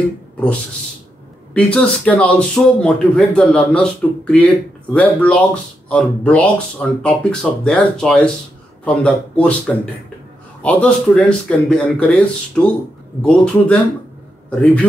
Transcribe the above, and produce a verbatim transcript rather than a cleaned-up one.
Process. Teachers can also motivate the learners to create weblogs or blogs on topics of their choice from the course content. Other students can be encouraged to go through them, review.